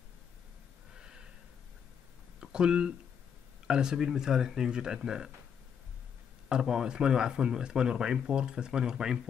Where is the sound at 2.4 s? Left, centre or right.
Centre.